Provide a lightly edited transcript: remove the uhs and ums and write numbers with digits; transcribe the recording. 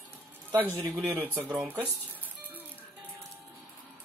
Также регулируется громкость.